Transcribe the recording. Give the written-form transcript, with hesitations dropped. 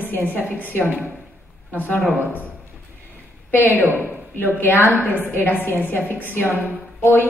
Ciencia ficción, no son robots. Pero lo que antes era ciencia ficción, hoy